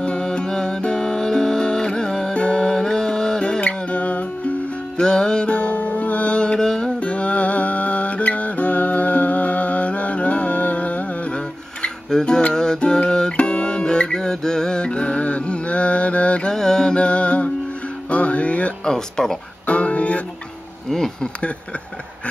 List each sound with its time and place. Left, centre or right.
0.0 s music: centre
3.6 s music: left
4.9 s music: centre
7.0 s music: left
11.3 s music: centre
16.5 s music: centre; by 18.7 s left
18.9 s speech: centre
19.6 s music: left
20.9 s speech: centre